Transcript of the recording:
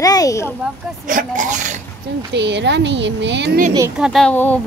कबाब का स्मेल आ रहा है। तुम तेरा नहीं है, मैंने देखा था वो।